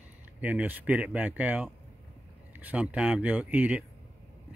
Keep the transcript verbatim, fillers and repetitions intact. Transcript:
Then they'll spit it back out. Sometimes they'll eat it.